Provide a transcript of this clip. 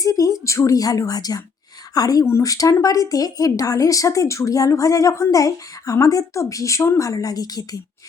Recipe ঝুরি আলু ভাজা। আর এই অনুষ্ঠান বাড়িতে এই ডালের সাথে ঝুরি আলু ভাজা যখন দেয়, আমাদের তো ভীষণ ভালো লাগে খেতে।